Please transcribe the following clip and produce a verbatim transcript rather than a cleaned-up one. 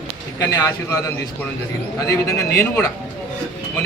ఇక్కడనే ఆశీర్వాదం తీసుకోవడం జరిగింది. అదేవిధంగా నేను కూడా. మొన్న.